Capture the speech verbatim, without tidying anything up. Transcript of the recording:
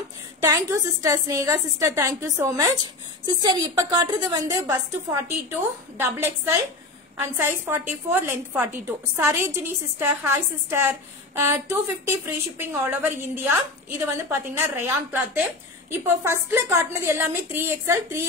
Thank you sister Sneha sister, thank you so much sister. இப்ப காட்டுறது வந்து bust forty two double X L and size forty four, length forty two. Sarojini sister, hi sister. Two fifty free shipping all over India. இது வந்து பாத்தீங்கன்னா rayon cloth. இப்போ ஃபர்ஸ்ட்ல காட்டுனது எல்லாமே three XL, three.